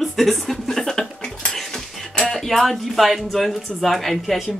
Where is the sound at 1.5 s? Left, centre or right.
Centre.